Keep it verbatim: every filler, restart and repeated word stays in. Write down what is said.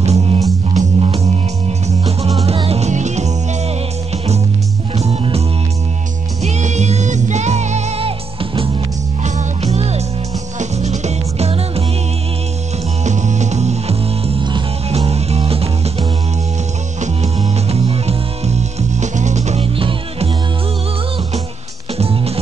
I wanna hear you say, hear you say, how good, how good it's gonna be. And when you do.